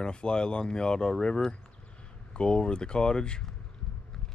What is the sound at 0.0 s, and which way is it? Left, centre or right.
Speech, left.